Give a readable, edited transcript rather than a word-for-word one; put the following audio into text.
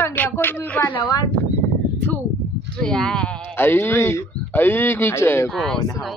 Ngiyakhona ukuyibala 1 2 3. Hayi. Ayikho ijebe. Khona.